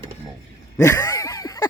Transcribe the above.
6 โมง